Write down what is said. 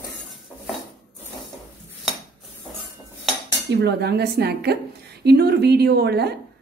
இவ்வளோதாங்க ஸ்நாக்கு. இன்னொரு வீடியோவில்.